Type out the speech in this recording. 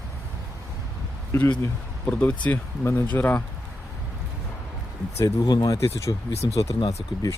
Різні продавці, менеджера. Цей двигун має 1813 кубів.